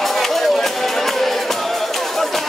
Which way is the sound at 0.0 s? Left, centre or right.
Centre.